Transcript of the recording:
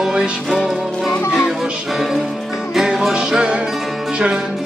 Ich wohn, geh wo schön, schön.